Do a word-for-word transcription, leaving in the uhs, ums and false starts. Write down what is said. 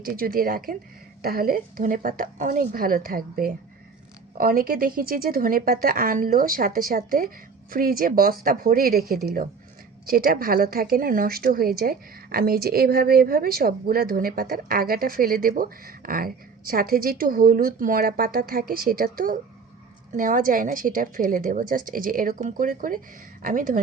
যদি রাখেন তাহলে ধনেপাতা অনেক ভালো থাকবে। অনেকে দেখেছি যে ধনেপাতা আনলো, সাথে সাথে ফ্রিজে বস্তা ভরেই রেখে দিল, সেটা ভালো থাকে না, নষ্ট হয়ে যায়। আমি এই যে এভাবে এভাবে সবগুলা ধনেপাতার আগাটা ফেলে দেব, আর সাথে যে একটু হলুদ মরা পাতা থাকে সেটা তো নেওয়া যায় না, সেটা ফেলে দেবো। জাস্ট এই যে এরকম করে করে আমি ধনে।